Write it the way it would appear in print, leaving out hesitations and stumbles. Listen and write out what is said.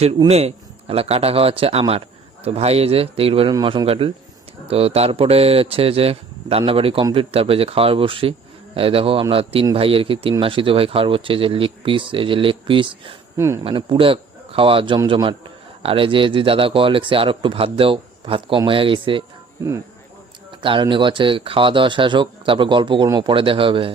উনে এলা কাটা খাওয়াচ্ছে আমার। তো ভাই এই যে দেখতে পারেন মৌসুম কাটল। তো তারপরে হচ্ছে যে রান্নাবাড়ি কমপ্লিট, তারপরে যে খাবার বসছি। এই দেখো আমরা তিন ভাই আর কি, তিন মাসি তো ভাই খাবার বসছে। এই যে লেগ পিস, এই যে লেগ পিস, মানে পুরো খাওয়া জমজমাট। আর এই যে দাদা কোয়া লেগছে আর একটু ভাত দাও, ভাত কম হয়ে গেছে। তার উনি হচ্ছে খাওয়া দাওয়া শেষ হোক, তারপর গল্প করবো, পরে দেখা হবে।